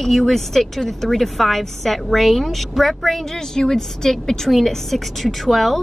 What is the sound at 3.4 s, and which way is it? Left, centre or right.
Speech, centre.